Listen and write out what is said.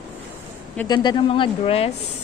Ganda ng mga dress.